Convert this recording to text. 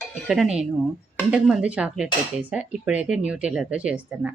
ఇక్కడ నేను ఇంతకుముందు చాక్లెట్తో చేసా, ఇప్పుడైతే న్యూటెల్లాతో చేస్తున్నా.